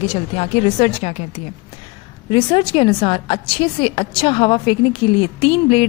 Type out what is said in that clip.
चलते हैं, आखिर रिसर्च क्या कहती है। रिसर्च के अनुसार अच्छे से अच्छा हवा फेंकने के लिए 3 ब्लेड।